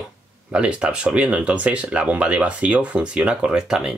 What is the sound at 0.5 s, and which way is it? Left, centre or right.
Speech, centre.